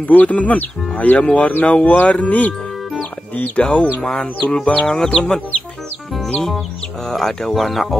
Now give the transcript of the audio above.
Teman-teman, ayam warna-warni. Wadidaw, mantul banget teman-teman. Ini ada warna.